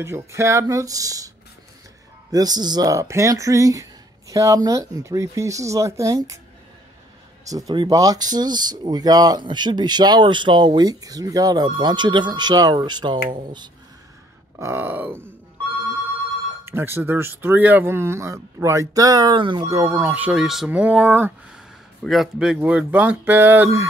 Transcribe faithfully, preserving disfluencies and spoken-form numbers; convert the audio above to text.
Individual cabinets. This is a pantry cabinet in three pieces, I think. It's the three boxes. We got, it should be shower stall week because we got a bunch of different shower stalls. Um, like I said, there's three of them right there, and then we'll go over and I'll show you some more. We got the big wood bunk bed.